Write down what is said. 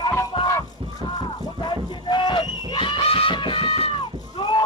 Alle wach! Und seid ihr nicht? So!